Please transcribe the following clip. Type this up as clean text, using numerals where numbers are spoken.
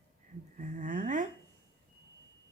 하나.